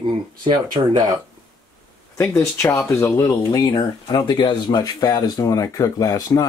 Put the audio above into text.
And see how it turned out. I think this chop is a little leaner. I don't think it has as much fat as the one I cooked last night.